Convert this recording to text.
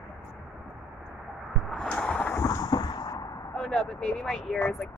Oh no, but maybe my ear is like